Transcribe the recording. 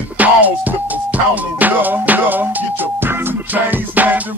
All slippers count yeah. Get your beats and chains snatching.